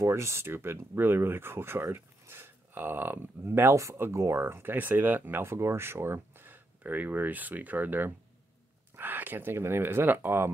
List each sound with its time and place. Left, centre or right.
0.0 s speech: right
4.4 s speech: right
5.4 s speech: right